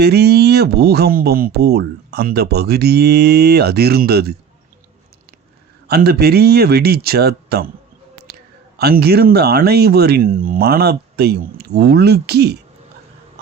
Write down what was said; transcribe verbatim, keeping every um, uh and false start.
பெரிய பூகம்பம் போல் அந்த பகுதியே அதிர்ந்தது. அந்த பெரிய வெடிச்சத்தம் அங்கிருந்த அனைவரின் மனத்தையும் உலுக்கி.